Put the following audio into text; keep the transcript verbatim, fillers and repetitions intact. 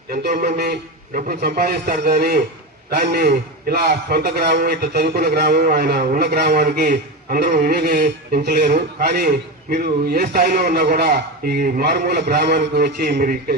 ఎంతో మంది డబ్బులు సంపాదిస్తారు కానీ దాన్ని ఇలా సొంత గ్రామం, ఇట్లా చదువుకున్న గ్రామం, ఆయన ఉన్న గ్రామానికి అందరూ వినియోగించలేరు. కానీ మీరు ఏ స్థాయిలో ఉన్నా కూడా ఈ మారుమూల గ్రామానికి వచ్చి మీరు.